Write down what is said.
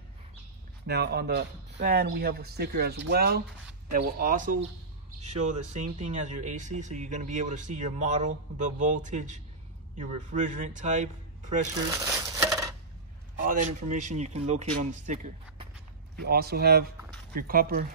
Now on the fan, we have a sticker as well that will also show the same thing as your AC. So you're going to be able to see your model, the voltage, your refrigerant type, pressure, all that information you can locate on the sticker. You also have your copper